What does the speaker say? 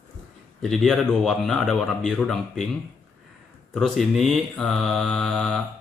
Jadi dia ada dua warna, ada warna biru dan pink. Terus ini.